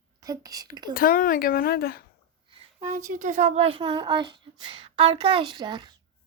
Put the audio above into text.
Tek kişilik yok. Tamam Egemen, hadi. Ben çift hesaplaşma açtım. Arkadaşlar.